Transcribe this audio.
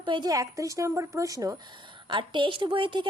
পেজে 31 নম্বর প্রশ্ন, আর টেক্সট বই থেকে।